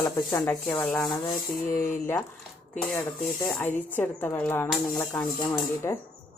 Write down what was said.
തിളപ്പിച്ചുണ്ടാക്കിയ വെള്ളമാണത്. തീയില്ല, തീ അടത്തിയിട്ട് അരിച്ചെടുത്ത വെള്ളമാണ് നിങ്ങളെ കാണിക്കാൻ വേണ്ടിയിട്ട്.